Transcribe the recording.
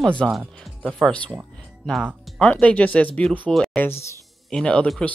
Amazon, the first one. Now, aren't they just as beautiful as any other crystal?